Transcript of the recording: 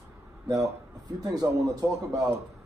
Now, a few things I want to talk about.